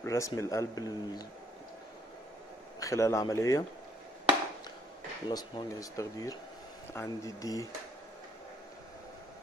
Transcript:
رسم القلب خلال العملية. خلصنا جهاز التخدير. عندي دي.